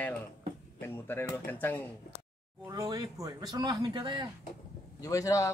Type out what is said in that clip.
Ben mutere luwih kenceng. Kulo iki, Boy. Wis ono ah minggat ae. Ya wis ra.